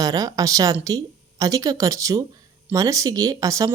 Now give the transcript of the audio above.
ಅಶಾಂತಿ, ಅಧಿಕ ಖರ್ಚು, ಮನಸ್ಸಿಗೆ.